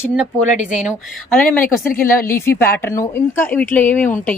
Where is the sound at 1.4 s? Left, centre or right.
Centre.